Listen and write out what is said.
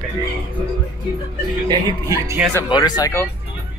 Yeah, he has a motorcycle.